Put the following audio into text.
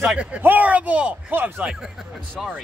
Like, horrible! I was like, I'm sorry.